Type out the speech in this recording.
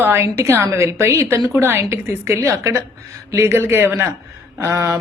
ఆ ఇంటికి ఆమె వెళ్ళిపోయి ఇతన్ని కూడా ఆ ఇంటికి తీసుకెళ్లి అక్కడ లీగల్గా ఏమైనా